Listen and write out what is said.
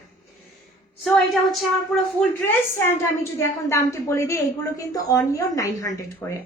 So এটা হচ্ছে আমার পুরো ফুল ড্রেস। অ্যান্ড আমি যদি এখন দামটি বলে দিই, এগুলো কিন্তু অনলি অন 900 করে।